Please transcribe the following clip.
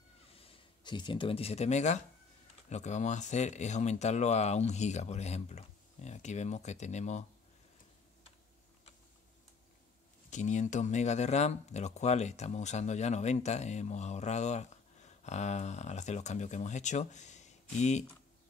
627 megas. Lo que vamos a hacer es aumentarlo a 1 giga, por ejemplo. Aquí vemos que tenemos 500 megas de RAM, de los cuales estamos usando ya 90, hemos ahorrado al hacer los cambios que hemos hecho, y